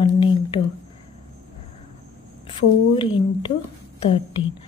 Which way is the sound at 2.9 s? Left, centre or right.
Centre.